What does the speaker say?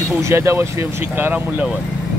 وجاده واش فيهم شي كرم ولا والو.